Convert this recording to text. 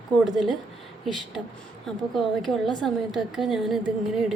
കൂടുതൽ ഇഷ്ടം. അപ്പോൾ കോവയ്ക്ക ഉള്ള സമയത്തൊക്കെ ഞാനിതിങ്ങനെ.